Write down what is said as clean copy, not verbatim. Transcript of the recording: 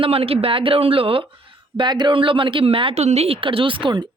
మనకి బ్యాక్గ్రౌండ్లో మనకి మ్యాట్ ఉంది. ఇక్కడ చూసుకోండి.